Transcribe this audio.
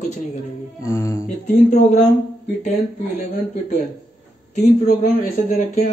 कुछ नहीं करेगी। ये तीन programme P10, P11, P12, तीन प्रोग्राम ऐसे दे रखे हैं।